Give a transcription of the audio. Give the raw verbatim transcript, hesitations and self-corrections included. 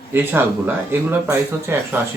এই শালগুলা, এগুলোর প্রাইস হচ্ছে একশো আশি।